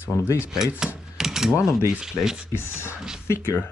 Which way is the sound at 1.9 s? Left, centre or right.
Centre.